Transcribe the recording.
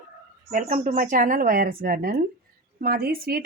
Welcome to my channel YRS garden. మాది sweet.